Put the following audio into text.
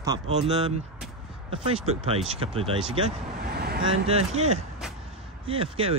Up on a Facebook page a couple of days ago, and yeah, I forget who